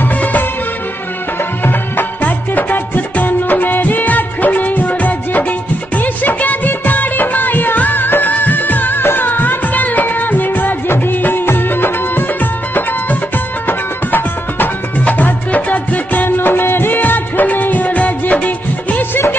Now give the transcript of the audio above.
तक तक तैनू मेरी अख नहीं रजदी, इश्क दी ताड़ी माया कल्याण वजदी। तक तक तैनू मेरी अख नहीं रजदी, इश्क।